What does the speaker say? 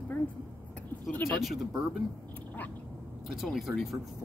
Little touch of the bourbon. It's only 34.